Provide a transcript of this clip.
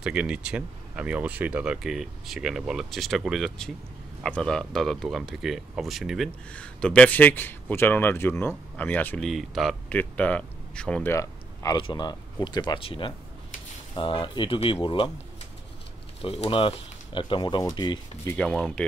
থেকে নিচ্ছেন। আমি অবশ্যই দাদাকে সেখানে বলার চেষ্টা করে যাচ্ছি, আপনারা দাদার দোকান থেকে অবশ্যই নেবেন। তো ব্যবসায়িক প্রচারণার জন্য আমি আসলে তার ট্রেডটা সম্বন্ধে আলোচনা করতে পারছি না, এটুকুই বললাম। তো ওনার একটা মোটামুটি বিগ অ্যামাউন্টের।